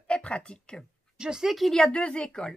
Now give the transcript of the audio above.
est pratique. Je sais qu'il y a deux écoles.